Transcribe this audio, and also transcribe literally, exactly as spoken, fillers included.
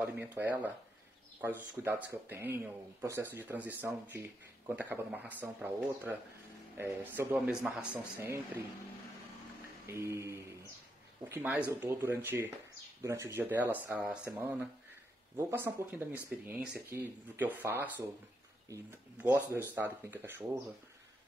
Alimento ela, quais os cuidados que eu tenho, o processo de transição de quando tá acabando uma ração para outra, é, se eu dou a mesma ração sempre e o que mais eu dou durante, durante o dia dela, a semana. Vou passar um pouquinho da minha experiência aqui, do que eu faço e gosto do resultado que tem com a cachorra.